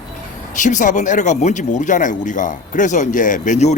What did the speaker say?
14번 에러가 뭔지 모르잖아요, 우리가. 그래서 이제 매뉴얼.